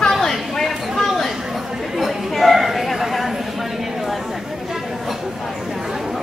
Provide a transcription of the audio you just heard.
Colin. Colin. They have a habit of running in the last second.